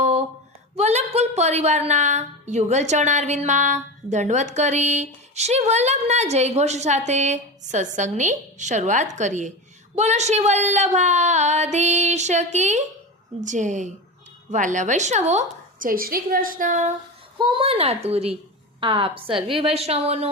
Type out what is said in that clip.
વલ્લભકુલ પરિવારના યુગલ ચરણારવિંદમાં દંડવત કરી શ્રી વલ્લભના જયઘોષ સાથે સત્સંગની શરૂઆત કરીએ. બોલો શ્રી વલ્લભાધીશ કી જય. વાલા વૈષ્ણવો, જય શ્રી કૃષ્ણ. હું મનાતુરી આપ સર્વે વૈષ્ણવોનું.